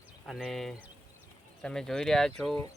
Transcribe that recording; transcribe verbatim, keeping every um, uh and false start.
અને તમે જોઈ રહ્યા છો.